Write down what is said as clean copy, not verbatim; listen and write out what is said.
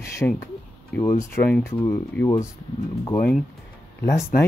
Shank. He was going last night.